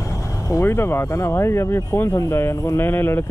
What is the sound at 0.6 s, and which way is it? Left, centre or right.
Speech, left.